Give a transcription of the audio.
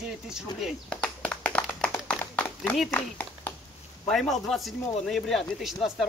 9 тысяч рублей. Дмитрий поймал 27 ноября 2022.